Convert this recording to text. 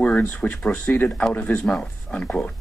Words which proceeded out of his mouth, unquote.